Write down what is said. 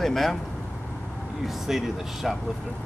Hey, ma'am. You Sadie the shoplifter.